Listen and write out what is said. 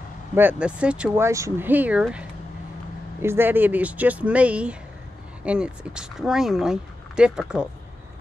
But the situation here is that it is just me, and it's extremely difficult.